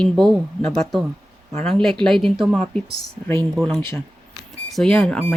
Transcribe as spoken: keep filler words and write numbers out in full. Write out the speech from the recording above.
Rainbow na bato. Parang leklay din to mga pips. Rainbow lang siya. So yan, ang